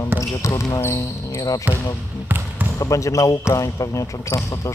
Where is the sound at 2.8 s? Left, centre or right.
Left.